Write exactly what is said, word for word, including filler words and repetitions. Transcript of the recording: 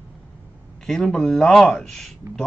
Kalen Ballage.